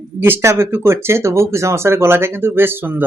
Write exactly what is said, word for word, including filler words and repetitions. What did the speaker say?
Disturb একটু করছে, তবুও পিসামশাইয়ের গলাটা কিন্তু বেশ সুন্দর।